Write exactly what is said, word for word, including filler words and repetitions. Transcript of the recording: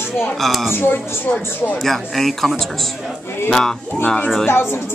Um, yeah, any comments, Chris? Nah, not really.